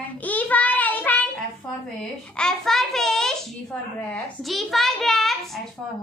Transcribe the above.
E for elephant. F for fish. F for fish. G for grapes. G for grapes. H for